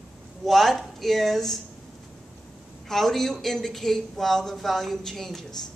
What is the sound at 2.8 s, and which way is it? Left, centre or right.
Speech, centre.